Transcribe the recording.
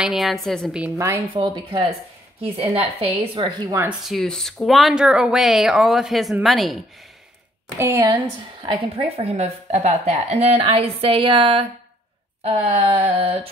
Finances and being mindful, because he's in that phase where he wants to squander away all of his money. And I can pray for him about that. And then Isaiah